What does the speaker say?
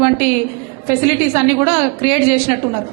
Facilities అన్ని కూడా create చేసినట్టున్నారు.